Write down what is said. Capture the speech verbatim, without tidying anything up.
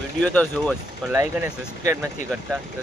Video તો જોવો જ, પણ લાઈક અને સબસ્ક્રાઈબ નથી કરતા. તો.